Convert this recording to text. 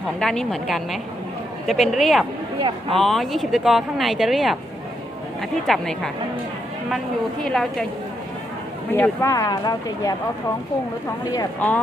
ของด้านนี้เหมือนกันไหม จะเป็นเรียบ เรียบค่ะ อ๋อ20ตะกอข้างในจะเรียบอ่ะพี่จับหน่อยค่ะ มันอยู่ที่เราจะเหยียบว่าเราจะเหยียบเอาท้องพุ่งหรือท้องเรียบ อ๋อ